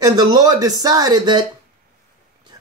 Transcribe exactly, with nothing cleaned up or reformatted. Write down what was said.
And the Lord decided that